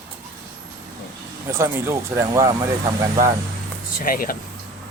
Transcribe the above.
ไม่ค่อยมีลูกแสดงว่าไม่ได้ทำการบ้าน ใช่ครับ